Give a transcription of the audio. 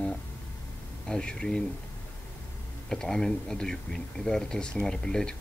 20 قطعة من الدوجكوين. إذا أردت الاستثمار باللايت.